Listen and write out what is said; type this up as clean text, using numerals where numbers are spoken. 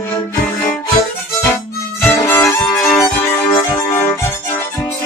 (no speech)